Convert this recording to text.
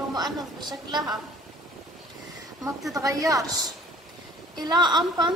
ومؤنث بشكلها، ما بتتغيرش. Il a un.